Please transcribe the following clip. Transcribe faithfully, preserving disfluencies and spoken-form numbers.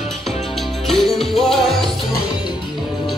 Getting washed away.